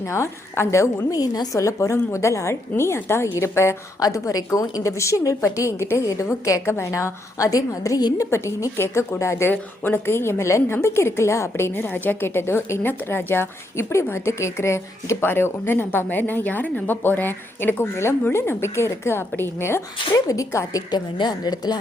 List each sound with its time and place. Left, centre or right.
0.0 s a woman's voice: left
1.2 s a woman's voice: left
1.5 s a woman's voice: left
4.0 s a woman's voice: left
9.5 s a woman's voice: left
15.3 s a woman's voice: left
20.1 s a woman's voice: left
20.9 s speech: left